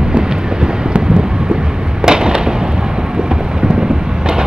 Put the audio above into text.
(no speech)